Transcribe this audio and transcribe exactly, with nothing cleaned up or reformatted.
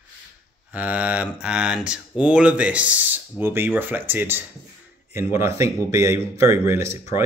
Um, and all of this will be reflected in what I think will be a very realistic price.